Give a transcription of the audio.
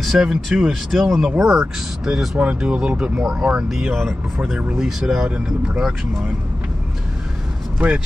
7.2 is still in the works. They just want to do a little bit more R&D on it before they release it out into the production line. Which